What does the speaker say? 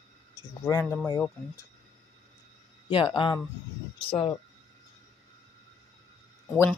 Just randomly opened. Yeah, so when